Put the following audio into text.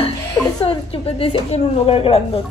Por eso el Chupete decía que era un lugar grandote.